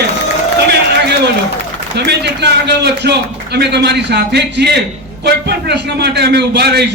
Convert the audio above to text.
તમે આગળ વધો. તમે જેટલા આગળ વધશો, અમે તમારી સાથે જ છીએ. કોઈ પણ પ્રશ્ન માટે અમે ઊભા રહીશું.